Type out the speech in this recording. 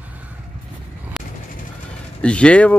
ये वो।